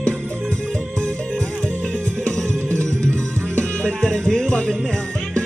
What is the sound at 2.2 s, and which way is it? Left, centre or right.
Music, left.